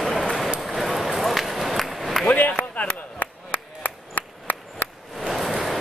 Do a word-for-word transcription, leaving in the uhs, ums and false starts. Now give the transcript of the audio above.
Muy bien, Juan Carlos.